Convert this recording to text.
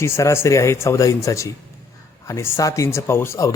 सरासरी आहे 14 इंचाची आणि 7 इंच पाऊस अवघ्या.